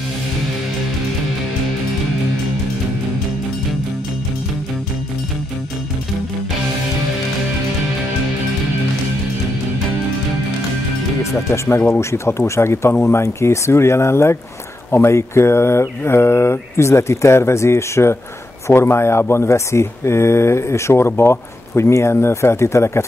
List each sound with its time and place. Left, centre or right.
11.3 s speech: left